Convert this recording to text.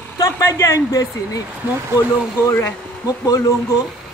Tọ́pẹ́ jẹ́ ń gbèsè ni mo ń polongo rẹ̀, mo polongo.